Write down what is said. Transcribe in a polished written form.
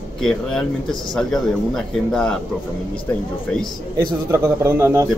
Que realmente se salga de una agenda profeminista in your face. Eso es otra cosa, perdón, no,